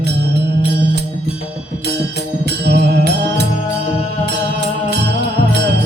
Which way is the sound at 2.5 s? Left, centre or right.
Right.